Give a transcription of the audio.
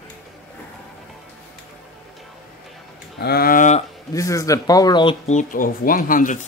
This is the power output of 100